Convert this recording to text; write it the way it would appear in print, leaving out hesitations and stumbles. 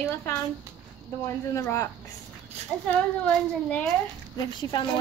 Layla found the ones in the rocks. I found the ones in there. She found the